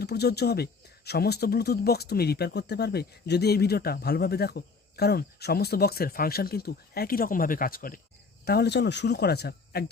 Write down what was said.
প্রযোজ্য হবে। সমস্ত ব্লুটুথ বক্স তুমি রিপেয়ার করতে পারবে যদি এই ভিডিওটা ভালোভাবে দেখো, কারণ সমস্ত বক্সের ফাংশন কিন্তু একই রকমভাবে কাজ করে। তাহলে চলো শুরু করা যাক। একদম।